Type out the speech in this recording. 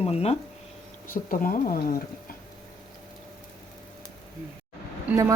பண்ணால் சுத்தமாக இருக்கும். இந்த.